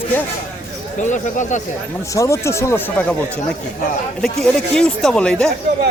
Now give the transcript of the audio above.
1600 মানে সর্বোচ্চ 1600 টাকা বলছে নাকি? এটা কি উস্তা বলে এটা?